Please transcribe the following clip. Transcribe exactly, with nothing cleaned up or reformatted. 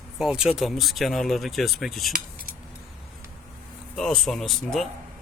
Falçatamız kenarlarını kesmek için. Daha sonrasında.